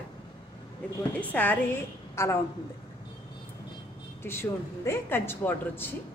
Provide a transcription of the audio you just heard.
ఇదిగోండి శారీ అలా ఉంటుంది, టిష్యూ ఉంటుంది, కంచి బార్డర్ వచ్చి.